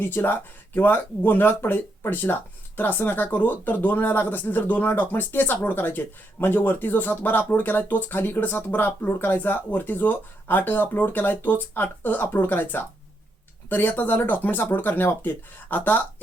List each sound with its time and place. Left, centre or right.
0.0 s speech: left